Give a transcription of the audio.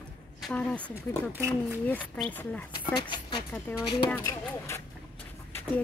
Para circuito tenis, y esta es la sexta categoría.